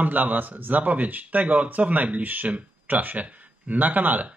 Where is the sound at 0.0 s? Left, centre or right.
Right.